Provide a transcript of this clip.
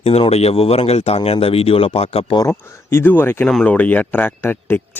இதனுடைய விவரங்கள் தாங்க இந்த வீடியோவில் பார்க்க போகிறோம். இது வரைக்கும் நம்மளுடைய டிராக்டர் டெக்.